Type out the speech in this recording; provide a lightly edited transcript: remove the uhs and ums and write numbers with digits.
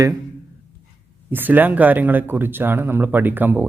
ഇസ്ലാം കാര്യങ്ങളെക്കുറിച്ചാണ് നമ്മൾ പഠിക്കാൻ പോകുന്നത്.